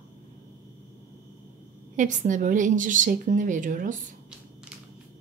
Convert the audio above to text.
Hepsine böyle incir şeklini veriyoruz.